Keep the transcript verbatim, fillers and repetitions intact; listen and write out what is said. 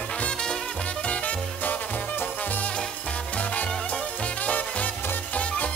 (no speech)